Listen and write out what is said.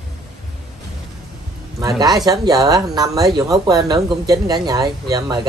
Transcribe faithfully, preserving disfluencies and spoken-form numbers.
Mà cá sớm giờ á, năm mới dưỡng út nướng cũng chín cả nhà. Giờ mời.